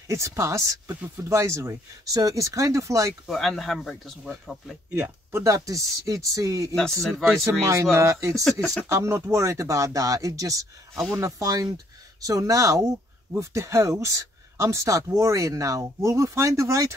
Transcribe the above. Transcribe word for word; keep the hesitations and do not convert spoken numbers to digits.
It's pass, but with advisory. So it's kind of like... Well, and the handbrake doesn't work properly. Yeah, but that is, it's a, it's, That's an it's a advisory as well. minor, it's, it's, I'm not worried about that. It just, I wanna find, so now with the hose, I'm start worrying now. Will we find the right